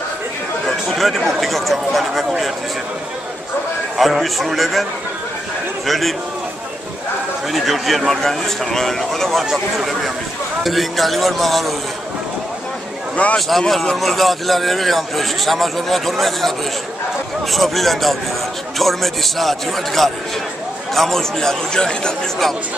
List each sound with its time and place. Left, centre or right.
0.7 s speech: centre
3.9 s a man's voice: centre
5.9 s a man's voice: centre
7.5 s a man's voice: centre
13.1 s speech: left
13.5 s a man's voice: centre